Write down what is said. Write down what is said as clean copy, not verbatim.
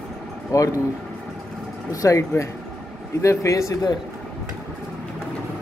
और दूर उस साइड पे, इधर फेस इधर।